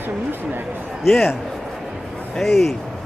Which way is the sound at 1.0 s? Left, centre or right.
Centre.